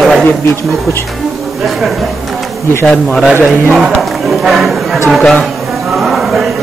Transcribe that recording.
बाद ये बीच में कुछ, ये शायद महाराजा ही हैं जिनका।